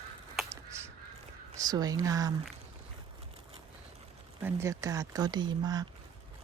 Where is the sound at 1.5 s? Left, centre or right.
Centre.